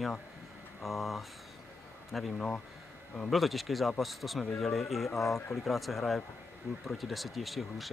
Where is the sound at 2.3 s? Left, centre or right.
Centre.